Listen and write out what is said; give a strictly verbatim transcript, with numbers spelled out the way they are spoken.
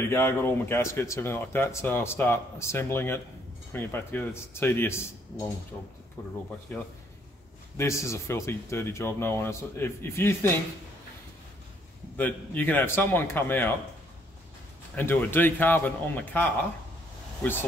To go, I got all my gaskets, everything like that. So I'll start assembling it, putting it back together. It's a tedious, long job to put it all back together. This is a filthy, dirty job. No one else. If, if you think that you can have someone come out and do a decarbon on the car with